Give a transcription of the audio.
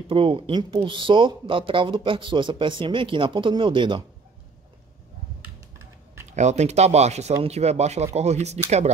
Pro impulsor da trava do percussor. Essa pecinha bem aqui, na ponta do meu dedo, ó. Ela tem que estar baixa. Se ela não tiver baixa, ela corre o risco de quebrar.